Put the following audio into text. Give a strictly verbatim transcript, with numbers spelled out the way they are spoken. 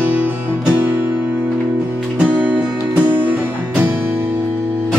(no speech)